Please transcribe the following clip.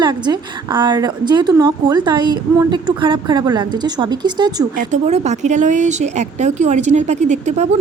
লাগছে, আর যেহেতু নকল তাই মনটা একটু খারাপ খারাপও লাগছে যে সবই কি স্ট্যাচু। এত বড় পাখিরালয়ে এসে একটাও কি অরিজিনাল পাখি দেখতে পাবো?